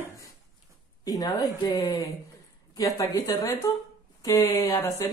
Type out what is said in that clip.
Y nada, y que hasta aquí este reto, que Araceli.